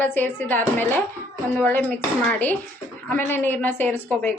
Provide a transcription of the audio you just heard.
ಸೇರಿಸಿದಾದ್ಮೇಲೆ ಒಂದು ಒಳ್ಳೆ ಮಿಕ್ಸ್ ಮಾಡಿ ಆಮೇಲೆ ನೀರನ್ನ ಸೇರಿಸ್ಕೋಬೇಕು.